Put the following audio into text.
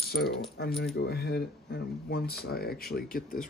So I'm going to go ahead and once I actually get this